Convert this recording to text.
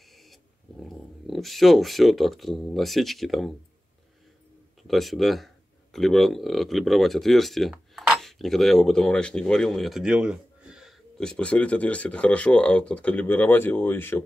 Ну, все так, насечки там туда-сюда, калибровать отверстие. Никогда я об этом раньше не говорил, но я это делаю. То есть просверлить отверстие — это хорошо, а вот откалибровать его еще.